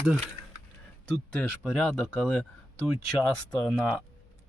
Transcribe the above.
Тут теж порядок, але тут часто на.